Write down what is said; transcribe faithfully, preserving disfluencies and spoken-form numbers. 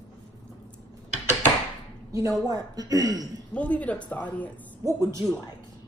You know what? We'll leave it up to the audience. What would you like?